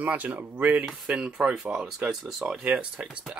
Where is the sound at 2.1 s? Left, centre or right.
Centre.